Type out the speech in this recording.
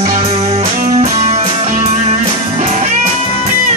(no speech)